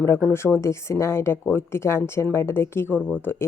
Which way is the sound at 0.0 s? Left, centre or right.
Left.